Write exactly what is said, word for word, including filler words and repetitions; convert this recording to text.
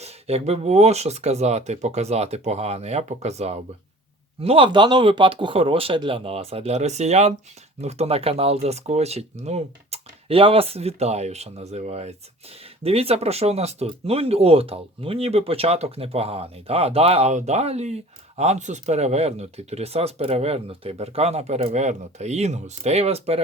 Якби було що сказати, показати погане, я показав би. Ну, а в даному випадку хороше для нас, а для росіян, ну, хто на канал заскочить, ну, я вас вітаю, що називається. Дивіться, про що у нас тут. Ну, Отал, ну ніби початок непоганий. Да, да, а далі Ансус перевернутий, Турісас перевернутий, Беркана перевернута, Інгус, Тейвас.